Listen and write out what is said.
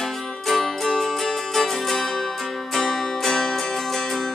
(no speech)